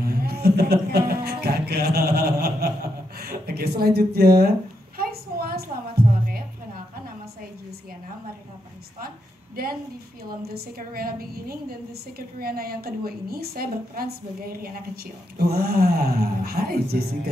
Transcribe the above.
Hai, Kakak. Oke, selanjutnya. Hai semua, selamat sore. Perkenalkan, nama saya Jessiana Marina Pariston. Dan di film The Secret Riana Beginning dan The Secret Riana yang kedua ini, saya berperan sebagai Riana kecil. Wah, hai Jessica.